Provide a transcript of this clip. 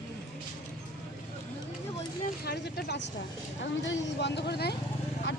বলছিলাম 4:30 5টা, এখন তো যদি বন্ধ করে দেয়। আর।